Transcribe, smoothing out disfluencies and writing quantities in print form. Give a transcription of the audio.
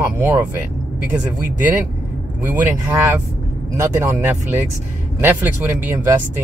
Want more of it, because if we didn't, we wouldn't have nothing on Netflix. Netflix wouldn't be investing.